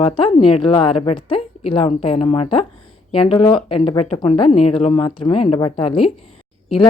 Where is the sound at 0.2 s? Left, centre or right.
Centre.